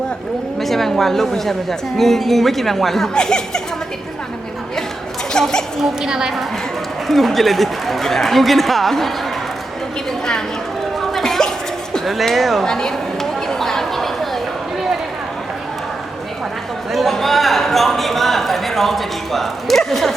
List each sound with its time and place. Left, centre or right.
0.6 s a man's voice: centre
5.3 s speech: centre
5.8 s a woman's voice: centre
7.1 s a man's voice: centre
11.0 s a sound: centre
12.0 s a man's voice: centre
13.5 s chatter: centre
16.9 s a sound: centre